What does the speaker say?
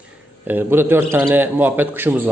Burada 4 tane muhabbet kuşumuz var.